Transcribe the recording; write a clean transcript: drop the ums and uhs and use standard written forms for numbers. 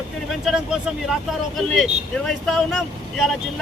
ఒత్తిడి పెంచడం కోసం ఈ రాస్తారోకల్ని నిర్వహిస్తా ఉన్నాం. ఇవాళ జిల్లా.